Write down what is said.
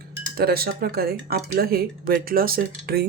तर अशा प्रकारे आपलं हे weight loss drink.